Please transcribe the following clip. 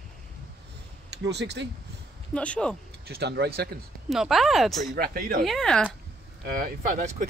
0 60? Not sure. Just under 8 seconds. Not bad. Pretty rapido. Yeah. In fact, that's quicker.